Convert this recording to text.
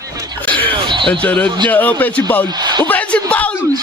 Ang sarap niya. Offensive foul. Offensive foul!